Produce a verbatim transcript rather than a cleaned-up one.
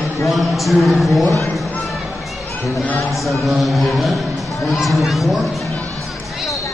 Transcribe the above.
One, two, and four. The mats of uh, the event. One, two, and four.